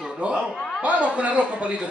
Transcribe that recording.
¿No? Vamos con arroz con palito.